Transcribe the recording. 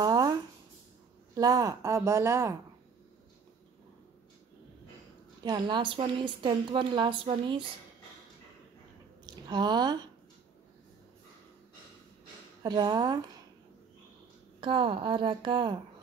La, Abala. Yeah, last one is 10th one. Last one is A, Ra, Ka, Araka.